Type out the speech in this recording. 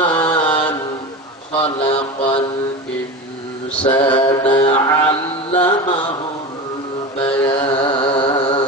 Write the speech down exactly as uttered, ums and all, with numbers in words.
খালাকাল ইনসানা আল্লামাহুল বায়ান।